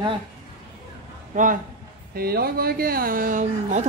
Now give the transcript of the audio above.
Ha. Rồi thì đối với cái mẫu.